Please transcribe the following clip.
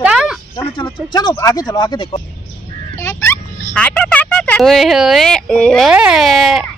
चलो चलो चलो चलो आगे चलो, आगे देखो। ओए होए।